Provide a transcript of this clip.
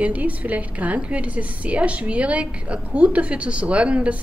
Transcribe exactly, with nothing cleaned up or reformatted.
Ist, vielleicht krank wird, ist es sehr schwierig, akut dafür zu sorgen, dass